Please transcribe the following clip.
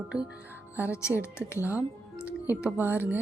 போட்டு அரைச்சி எடுத்துக்கலாம். இப்போ பாருங்கள்.